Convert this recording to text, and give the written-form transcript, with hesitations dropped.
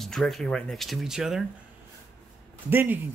Directly right next to each other. Then you can